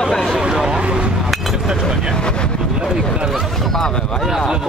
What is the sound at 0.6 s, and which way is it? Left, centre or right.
Speech, right.